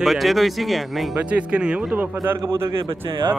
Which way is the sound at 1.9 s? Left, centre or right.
Right.